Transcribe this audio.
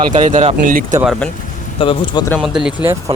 লাল কালি দ্বারা আপনি লিখতে পারবেন, তবে ভূর্জপত্রের মধ্যে লিখলে।